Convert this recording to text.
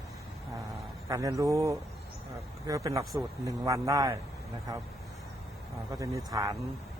การเรียนรู้ เรียกว่าเป็นหลักสูตร 1 วันได้นะครับ ก็จะมีฐาน